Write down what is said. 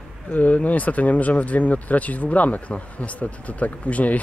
No niestety nie możemy w 2 minuty tracić dwóch bramek, no niestety to tak później.